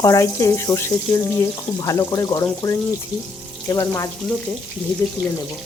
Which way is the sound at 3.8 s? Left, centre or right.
Left.